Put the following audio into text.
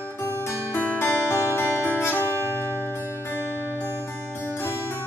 (no speech)